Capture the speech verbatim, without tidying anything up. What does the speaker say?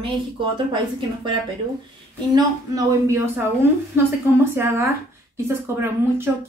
México, a otros países que no fuera Perú. Y no, no hubo envíos aún. No sé cómo se haga. Quizás cobran mucho.